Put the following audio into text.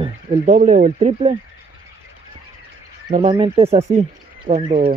El doble o el triple. Normalmente es así cuando